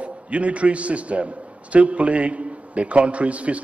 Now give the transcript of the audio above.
Unitary system still plague the country's fiscal.